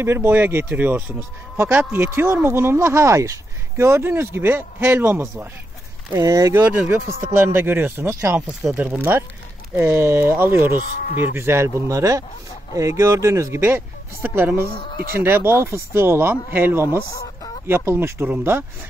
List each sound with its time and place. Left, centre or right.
0.0 s speech: right
6.1 s speech: right
6.9 s speech: right
8.3 s speech: centre
8.7 s speech: right
17.1 s chicken: left
17.6 s speech: right